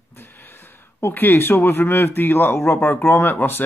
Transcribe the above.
Okay, so we've removed the little rubber grommet. We're